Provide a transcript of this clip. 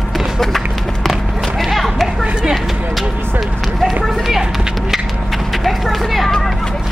And out. Next person in. Next person in. Next person in.